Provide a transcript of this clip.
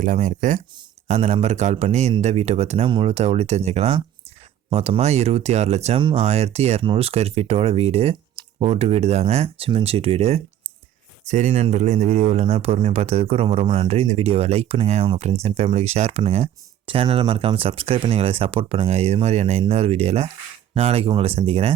எல்லாமே இருக்குது. அந்த நம்பருக்கு கால் பண்ணி இந்த வீட்டை பற்றின முழு தகவலையும் தெரிஞ்சுக்கலாம். மொத்தமாக 26 லட்சம், 1200 ஸ்கொயர் ஃபீட்டோட வீடு, ஓட்டு வீடு தாங்க, சிமெண்ட் ஷீட் வீடு. சரி நண்பர்களே, இந்த வீடியோ இல்லைன்னா பொறுமையாக பார்த்ததுக்கு ரொம்ப ரொம்ப நன்றி. இந்த வீடியோவை லைக் பண்ணுங்கள், உங்கள் ஃப்ரெண்ட்ஸ் அண்ட் ஃபேமிலிக்கு ஷேர் பண்ணுங்கள். சேனலை மறக்காமல் சப்ஸ்கிரைப் பண்ணி எங்களை சப்போர்ட் பண்ணுங்கள். இது மாதிரியான இன்னொரு வீடியோவில் நாளைக்கு உங்களை சந்திக்கிறேன்.